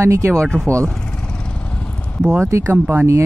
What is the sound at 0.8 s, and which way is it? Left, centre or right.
Vehicle, centre.